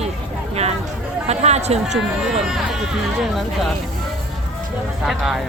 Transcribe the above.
งานพระธาตุเชิงชุมทุกคน เรื่องนั้นจะ สาขาย